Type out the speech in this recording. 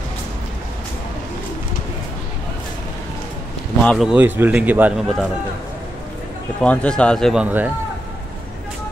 तो मैं आप लोगों को इस बिल्डिंग के बारे में बता रहा था, ये 5-6 साल से बन रहा है।